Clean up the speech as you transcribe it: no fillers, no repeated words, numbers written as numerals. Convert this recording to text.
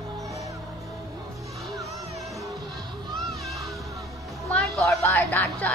Markor bardakçı.